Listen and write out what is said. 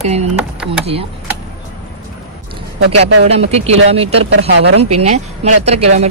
ഒന്ന് ഓൺ ചെയ്യാം. ഓക്കെ, അപ്പോൾ ഇവിടെ നമുക്ക് കിലോമീറ്റർ പെർ ഹവറും പിന്നെ നമ്മൾ എത്ര കിലോമീറ്റർ.